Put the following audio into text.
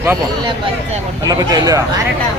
பார்ப்போம். நல்ல பச்சை இல்லையா?